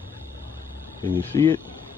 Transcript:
Can you see it?